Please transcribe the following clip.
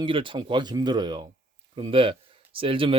참 구하기 힘들어요. 그런데 세일즈.